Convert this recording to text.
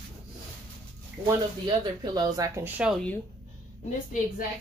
One of the other pillows I can show you. And it's the exact